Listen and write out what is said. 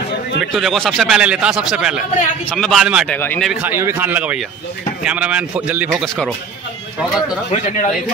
बिट्टू देखो सबसे पहले लेता, सबसे पहले, सब में बाद में हटेगा। इन्हें भी ये भी खाने लगा भैया। कैमरामैन जल्दी फोकस करो।